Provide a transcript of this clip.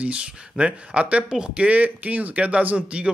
Isso, né? Até porque quem é das antigas.